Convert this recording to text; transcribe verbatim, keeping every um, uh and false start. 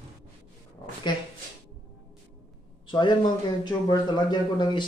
Okay. So ayan mga ka-YouTubers, nalagyan ko ng